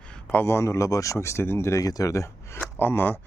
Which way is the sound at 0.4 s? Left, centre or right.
Left.